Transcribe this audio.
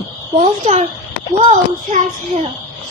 Wolves have hair.